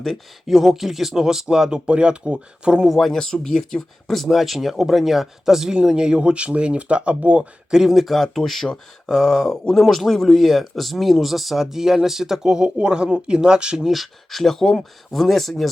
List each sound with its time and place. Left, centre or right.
0.0 s speech: centre; by 2.8 s right
2.8 s speech: centre
3.1 s speech: centre; by 7.4 s right
7.7 s speech: centre
13.8 s speech: centre